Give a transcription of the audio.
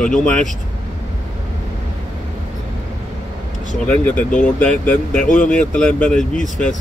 A nyomást. Szóval rengeteg dolog, de olyan értelemben egy vízfelszín.